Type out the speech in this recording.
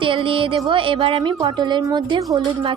তেল দিয়ে দেব। এবার আমি পটলের মধ্যে হলুদ।